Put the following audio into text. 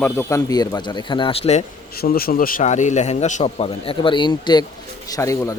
দোকান বিয়ের বাজার। এখানে আসলে সুন্দর সুন্দর শাড়ি, লেহেঙ্গা সব পাবেন, একেবারে ইনটেক শাড়িগুলো।